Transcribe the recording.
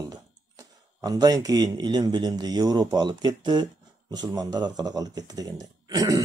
Андан кийин илим билимди Европа алып кетти, мусулмандар аркада калып кетти дегендей.